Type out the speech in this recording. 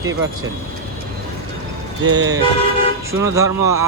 দেখতেই পাচ্ছেন যে সুনধর্ম।